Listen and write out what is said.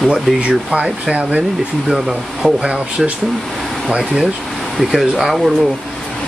What does your pipes have in it if you build a whole house system like this? Because our little